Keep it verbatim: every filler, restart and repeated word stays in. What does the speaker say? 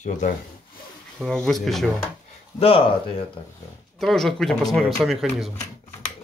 Все, да. Она выскочила. Да, это я так, да. Давай уже открутим, посмотрим сам механизм.